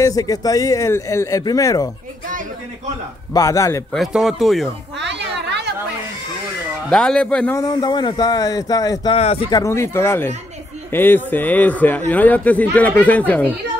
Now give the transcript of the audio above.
Ese que está ahí, el primero. El gallo. No tiene cola. Va, dale, pues es todo tuyo. Dale, agarralo, pues. Dale, pues, no, está bueno, está así carnudito, dale. Ese. Y no, ya te sintió la presencia.